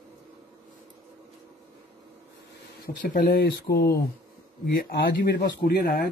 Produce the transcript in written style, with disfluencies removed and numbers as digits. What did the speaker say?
सबसे पहले इसको, ये आज ही मेरे पास कुरियर आया है।